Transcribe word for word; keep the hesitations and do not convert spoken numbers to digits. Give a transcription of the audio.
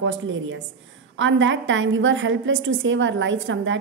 Coastal areas. On that time, we were helpless to save our lives from that.